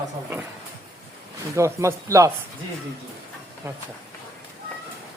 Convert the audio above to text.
হবে। 10 মাস প্লাস। জি জি জি। আচ্ছা।